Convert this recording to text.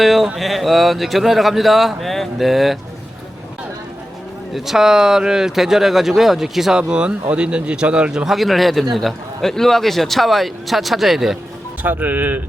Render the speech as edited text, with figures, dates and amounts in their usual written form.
네. 이제 결혼하러 갑니다. 네. 네. 차를 대절해 가지고요. 이제 기사분 어디 있는지 전화를 좀 확인을 해야 됩니다. 일로 와 계세요. 차 찾아야 돼. 차를.